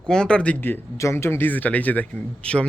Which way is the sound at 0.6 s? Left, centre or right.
Left.